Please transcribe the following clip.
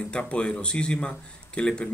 Poderosísima que le permite.